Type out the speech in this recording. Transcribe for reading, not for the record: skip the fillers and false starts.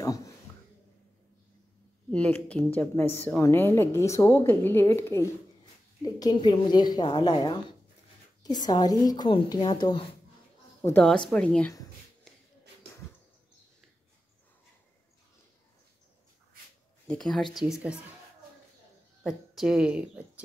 लेकिन जब मैं सोने लगी, सो गई, लेट गई, लेकिन फिर मुझे ख़्याल आया कि सारी खूंटियाँ तो उदास पड़ी हैं। देखें हर चीज़ कैसे बच्चे बच्चे।